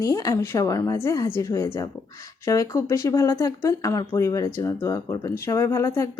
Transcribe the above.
নিয়ে আমি সবার মাঝে হাজির হয়ে যাব। সবাই খুব বেশি ভালো থাকবেন, আমার পরিবারের জন্য দোয়া করবেন। সবাই ভালো থাকবেন।